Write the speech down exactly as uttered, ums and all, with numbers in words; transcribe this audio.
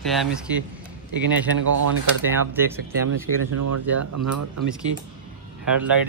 हम इसकी इग्निशन को ऑन करते हैं, आप देख सकते हैं हमने इसकी इग्निशन ऑन दिया। हम हम इसकी हेडलाइट।